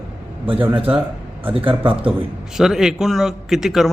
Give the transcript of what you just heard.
बजावण्याचा अधिकार प्राप्त होईल. सर, एकूण किती कर्म?